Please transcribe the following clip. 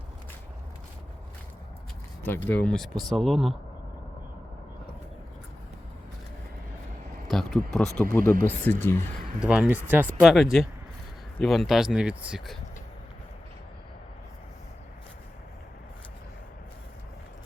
Так, дивимось по салону. Так, тут просто буде без сидінь. Два місця спереді і вантажний відсік.